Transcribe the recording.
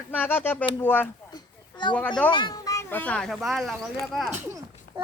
มาก็จะเป็นบัวกระด้งภาษาชาวบ้านเราก็เรียกว่า